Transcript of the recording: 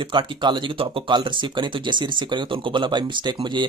फ्लिपकार्ट की कॉल आ जाएगी तो आपको कॉल रिसीव करनी। तो जैसे ही रिसीव करेंगे तो उनको बोला भाई मिस्टेक मुझे।